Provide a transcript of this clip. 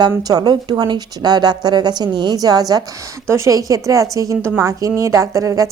চলো একটুখানি ডাক্তারের কাছে নিয়েই যাওয়া যাক। তো সেই ক্ষেত্রে আজকে কিন্তু মাকে নিয়ে ডাক্তারের কাছে।